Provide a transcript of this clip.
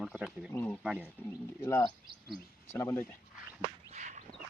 ನೋಡ್ಕೊತಾ ಇರ್ತೀವಿ. ಮಾಡಿ ಆಯ್ತು. ಎಲ್ಲ ಚೆನ್ನಾಗಿ ಬಂದೈತೆ.